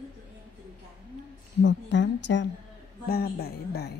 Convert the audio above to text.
1800 377.